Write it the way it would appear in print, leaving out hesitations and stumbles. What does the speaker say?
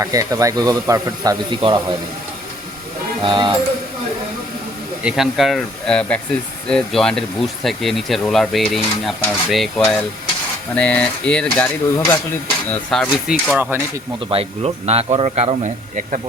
একটা বাইক ওইভাবে পারফেক্ট সার্ভিসই করা হয়নি। এখানকার ব্যাক্সিস জয়েন্টের বুশ থাকে, নিচে রোলার বেরিং, আপনার ব্রেক অয়েল, মানে এর গাড়ির ওইভাবে আসলে সার্ভিসই করা হয়নি ঠিক মতো। বাইকগুলো না করার কারণে একটা।